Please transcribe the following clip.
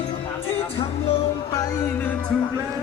ที่ทำลงไปน่ะถูกแล้ว